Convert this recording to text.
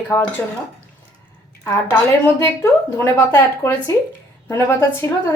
খাওয়ার জন্য। আর ডালের মধ্যে একটু ধনেপাতা অ্যাড করেছি, ধনেপাতা ছিল তো।